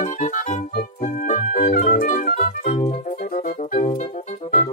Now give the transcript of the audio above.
(no speech)